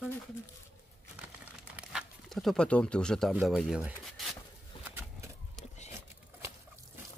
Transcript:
Да то потом ты уже там давай делай.